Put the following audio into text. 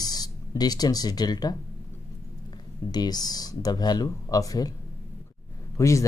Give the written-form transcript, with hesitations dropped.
Distance is delta. This the value of L, which is the